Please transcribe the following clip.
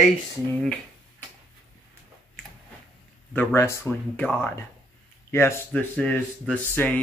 Facing the wrestling god. Yes, this is the same.